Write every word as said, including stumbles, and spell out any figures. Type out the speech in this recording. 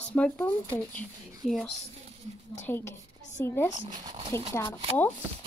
Smoke bomb, which you just take, see this, take that off.